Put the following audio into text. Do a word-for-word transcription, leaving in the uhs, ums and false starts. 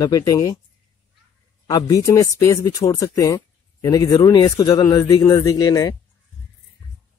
लपेटेंगे। आप बीच में स्पेस भी छोड़ सकते हैं, यानी कि जरूरी नहीं है इसको ज्यादा नजदीक नजदीक लेना है।